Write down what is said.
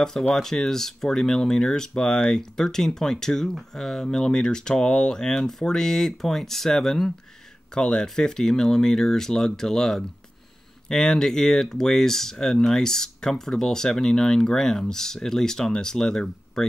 The watch is 40 millimeters by 13.2 millimeters tall and 48.7, call that 50 millimeters lug to lug. And it weighs a nice, comfortable 79 grams, at least on this leather